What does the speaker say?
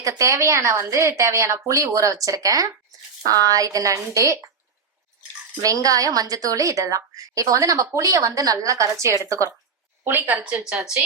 இதுக்கு தேவையான புளி ஊற வச்சிருக்கேன். இது நண்டு, வெங்காயம், மஞ்சத்தூள், இதெல்லாம். இப்போ வந்து நம்ம புளியை வந்து நல்லா கரைச்சி எடுத்துக்கிறோம். புளி கரைச்சி வச்சாச்சு.